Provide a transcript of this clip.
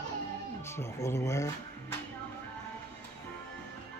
Other way.